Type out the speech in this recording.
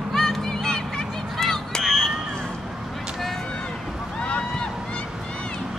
Laat die leeftijd niet gelden!